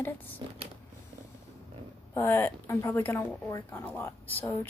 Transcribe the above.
Edits. But I'm probably gonna work on a lot, so.